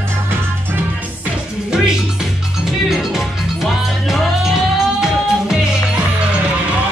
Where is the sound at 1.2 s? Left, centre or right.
Centre.